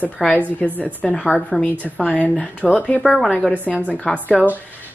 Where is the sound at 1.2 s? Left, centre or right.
Centre.